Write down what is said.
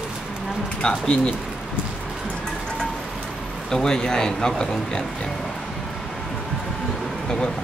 အပြည့်ညစ်တဝက်ရရင်နောက်တစ်လုံးပြန်တဝက်ပါ။